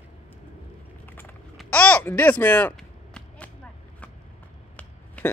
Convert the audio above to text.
Oh, dismount.